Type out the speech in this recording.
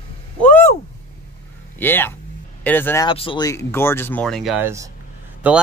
Woo! Yeah. It is an absolutely gorgeous morning, guys. The